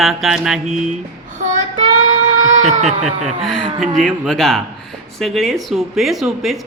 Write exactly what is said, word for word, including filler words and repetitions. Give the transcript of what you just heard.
का नाही? होता. म्हणजे बघा, सगळे सोपे सोपेच.